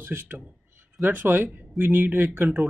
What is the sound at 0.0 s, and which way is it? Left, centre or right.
Speech, right.